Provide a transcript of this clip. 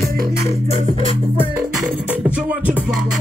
He's just a friend. So watch it, Papa.